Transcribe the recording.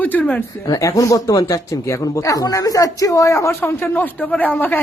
প্রচুর মারছে। এখন বর্তমান চাচ্ছেন কি? এখন বর্তমান এখন আমি চাচ্ছি ওই আমার সংসার নষ্ট করে আমাকে।